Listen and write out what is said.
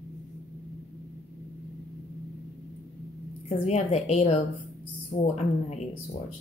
Because we have the Eight of Swords. I mean, not Eight of Swords.